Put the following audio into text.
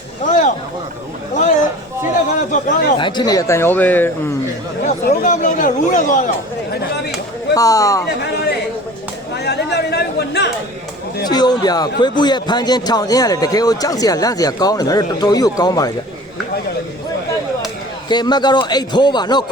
ကားရကားရစီးတဲ့ခါနဲ့သွားကားရ လိုင်းထစ်နေတဲ့တန်ရောပဲอืม ဘရုကမလုံးနဲ့ရူးနဲ့သွားရ ဟာ ကာယာလေးပြောင်းနေလာပြီဝန ကြည့်အောင်ဗျာခွေးပူရဲ့ဖမ်းခြင်းထောင်ခြင်းကလည်းတကယ်ကိုကြောက်စရာလန့်စရာကောင်းတယ်ဗျာတော်တော်ကြီးကိုကောင်းပါတယ်ဗျကဲမတ်ကတော့8ဖိုးပါနော်။